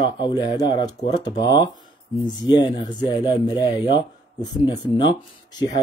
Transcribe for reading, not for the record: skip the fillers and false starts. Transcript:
اولا هذا راه تكون رطبه مزيانه غزاله مراية وفنه فنه شي حاجة.